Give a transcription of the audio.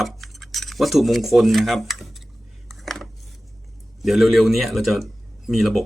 วัตถุมงคลนะครับ เดี๋ยวเร็วๆนี้เราจะมีระบบ